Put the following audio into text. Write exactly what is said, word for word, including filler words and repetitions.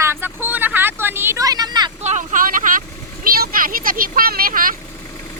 ามสักครู่นะคะ ตัวนี้ด้วยน้ำหนักตัวของเขานะคะ มีโอกาสที่จะพลิกคว่ำไหมคะ?